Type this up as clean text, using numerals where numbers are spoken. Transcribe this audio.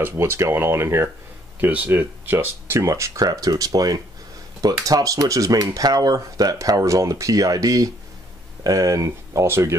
What's going on in here, because it just too much crap to explain. But top switch is main power, that powers on the PID and also gives